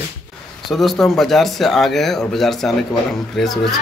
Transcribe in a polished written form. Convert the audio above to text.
सो दोस्तों हम बाज़ार से आ गए हैं और बाज़ार से आने के बाद हम फ्रेश व्रेश।